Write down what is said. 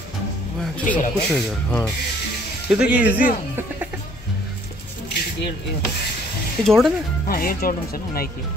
सब कुछ है इधर। हाँ ये देखिए इजी है। ये जॉर्डन है? हाँ, एयर जॉर्डन है ना, नाइकी।